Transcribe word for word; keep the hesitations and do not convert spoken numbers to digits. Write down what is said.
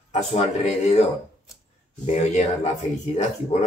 A su alrededor. Veo llegar la felicidad y vuelo.